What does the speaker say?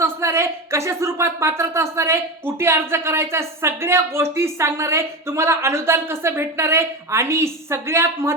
असणार आहे, कशा स्वरूपात पात्रता असणार आहे, कुठे अर्ज करायचा, सगळ्या गोष्टी सांगणार आहे. तुम्हाला अनुदान कसं भेटणार आहे आणि सगळ्यात महत्त्वाचं.